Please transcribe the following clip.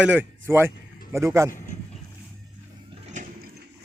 เลย สวย มาดูกัน